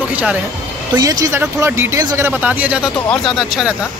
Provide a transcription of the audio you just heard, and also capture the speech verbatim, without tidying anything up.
खिंचा रहे हैं। तो ये चीज़ अगर थोड़ा डिटेल्स वगैरह बता दिया जाता तो और ज़्यादा अच्छा रहता।